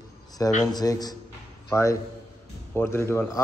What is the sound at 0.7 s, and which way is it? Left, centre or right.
A man's voice, centre.